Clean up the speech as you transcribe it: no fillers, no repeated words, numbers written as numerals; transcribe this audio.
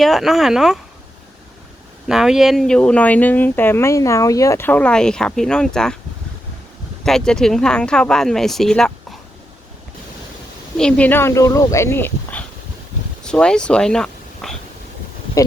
เยอะเนาะค่ะเนาะ หนาวเย็นอยู่หน่อยนึง แต่ไม่หนาวเยอะเท่าไหร่ค่ะพี่น้องจ๊ะ ใกล้จะถึงทางเข้าบ้านแม่สีแล้ว นี่พี่น้องดูลูกไอ้นี่ สวยสวยเนาะ เป็น